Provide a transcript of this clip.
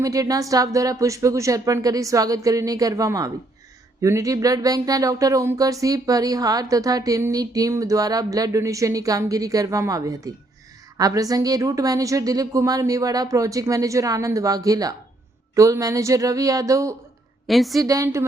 લિમિટેડના સ્ટાફ દ્વારા પુષ્પગુચ્છ અર્પણ કરી સ્વાગત કરીને કરવામાં આવી. યુનિટી બ્લડ બેંકના ડોક્ટર ઓમકારસિંહ પરિહાર તથા તેમની ટીમ દ્વારા બ્લડ ડોનેશનની કામગીરી કરવામાં આવી હતી. આ પ્રસંગે route manager Dilip Kumar Mewada, project manager Anand Vaghela, toll manager Ravi Yadav, incident.